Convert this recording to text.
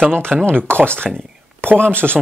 un entraînement de cross-training. Programme ce sont